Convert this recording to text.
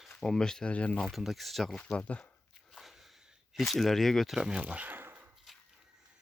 15 derecenin altındaki sıcaklıklarda hiç ileriye götüremiyorlar.